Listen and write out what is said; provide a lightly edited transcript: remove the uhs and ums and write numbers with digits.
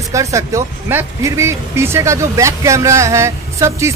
कर सकते हो। मैं फिर भी पीछे का जो बैक कैमरा है सब चीज़।